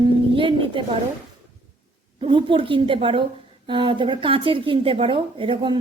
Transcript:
ইয়ে নিতে পারো, রূপোর কিনতে পারো, তারপরে কাঁচের কিনতে পারো, এরকম।